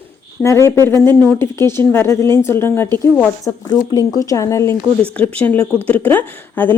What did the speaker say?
நிறைய பேர் வந்து நோட்டிஃபிகேஷன் வர்றதில்லைன்னு சொல்கிறங்காட்டிக்கு வாட்ஸ்அப் குரூப் லிங்க்கும் சேனல் லிங்க்கும் டிஸ்கிரிப்ஷனில் கொடுத்துருக்குறேன். அதில்.